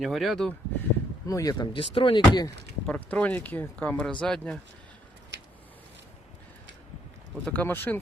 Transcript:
Ряду. Ну, є там дістроніки, парктроніки, камера задня. Отака машинка.